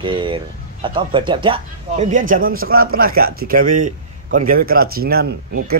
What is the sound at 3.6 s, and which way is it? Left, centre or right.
Speech, right.